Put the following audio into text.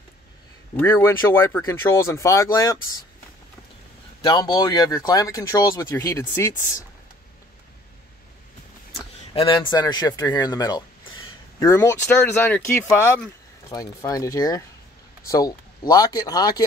Rear windshield wiper controls and fog lamps. Down below you have your climate controls with your heated seats. And then center shifter here in the middle. Your remote start is on your key fob, if I can find it here. So lock it, honk it.